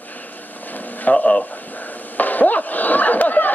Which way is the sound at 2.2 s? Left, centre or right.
Left.